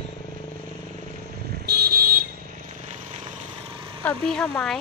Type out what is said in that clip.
अभी हम आए।